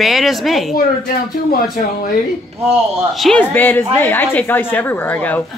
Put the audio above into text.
Bad as me. Don't water it down too much, young lady. Paula, She is bad as me. I take ice everywhere I go.